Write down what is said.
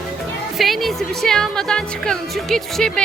Efe, en iyisi bir şey almadan çıkalım. Çünkü hiçbir şey.